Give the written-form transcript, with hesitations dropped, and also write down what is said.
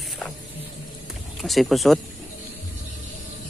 Masih kusut.